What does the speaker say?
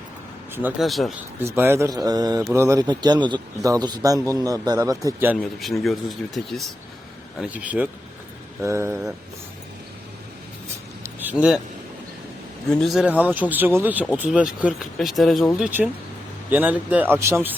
Şimdi arkadaşlar, biz bayağıdır buralara pek gelmiyorduk. Daha doğrusu ben bununla beraber tek gelmiyordum. Şimdi gördüğünüz gibi tekiz. Hani kimse yok. Şimdi gündüzleri hava çok sıcak olduğu için, 35, 40, 45 derece olduğu için genellikle akşam.